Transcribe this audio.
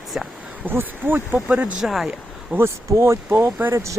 Господь попереджає, Господь попереджає.